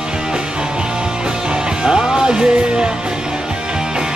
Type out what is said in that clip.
Ah, yeah.